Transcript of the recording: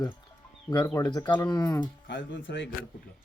घर फोडायचं कारण काल दोन सर एक घर फुटलं.